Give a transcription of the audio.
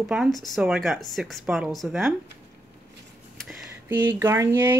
Coupons, so I got 6 bottles of them. The Garnier